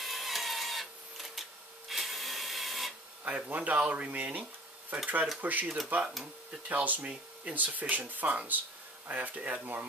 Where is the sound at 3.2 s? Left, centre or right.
Right.